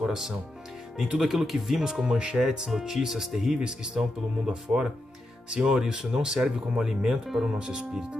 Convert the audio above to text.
Coração. Nem tudo aquilo que vimos como manchetes, notícias terríveis que estão pelo mundo afora, Senhor, isso não serve como alimento para o nosso espírito.